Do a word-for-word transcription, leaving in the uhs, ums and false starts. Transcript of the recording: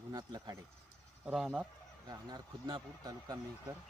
रघुनाथ लखाडे. राहणार? राहणार खुदनापूर, तालुका मेहकर.